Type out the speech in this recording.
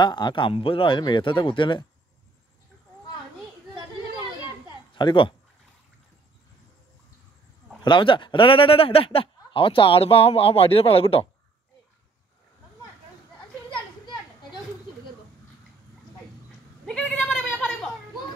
ആ കമ്പ് അതിന് മേത്തത്തെ കുത്തിയല്ലേ. ചാടിക്കോ. എടാ അവൻ എടാ എടാ എടാ എടാ എടാ അവൻ ചാടുമ്പോ ആ വടിയെ പിളകിട്ടോ.